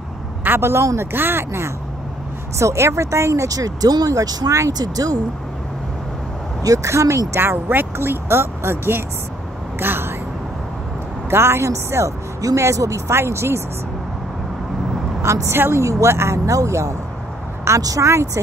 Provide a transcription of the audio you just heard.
I belong to God now. So everything that you're doing or trying to do, you're coming directly up against God. God himself. You may as well be fighting Jesus. I'm telling you what I know, y'all. I'm trying to